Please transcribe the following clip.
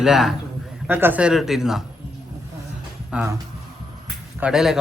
അല്ലേ? ആ കസേര ഇട്ടിരുന്നോ? ആ കടയിലെ.